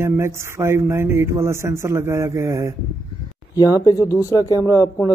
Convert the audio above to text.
IMX598 वाला sensor लगाया गया है। यहाँ पे जो दूसरा कैमरा आपको।